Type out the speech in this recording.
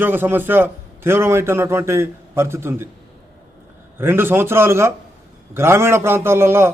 ఉద్యోగ సమస్య తీవ్రమైనటువంటి పరిస్థితి ఉంది. 2 సంవత్సరాలుగా గ్రామీణ ప్రాంతాలలో.